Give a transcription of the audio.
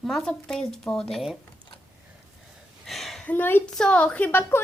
Masa tutaj jest wody. No i co? Chyba